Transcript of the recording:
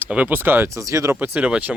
Випускаються з гідропідсилювачем.